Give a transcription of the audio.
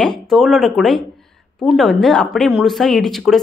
தோலோட கூட பூண்டை வந்து அப்படியே முழுசாக இடித்து கூட.